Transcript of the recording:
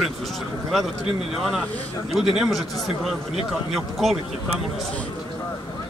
Grad od 3 milijuna ljudi ne možete s tim brojem vojnika ni opkoliti, a kamoli osvojiti.